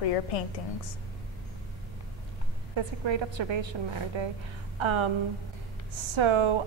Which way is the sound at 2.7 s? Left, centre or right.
Right.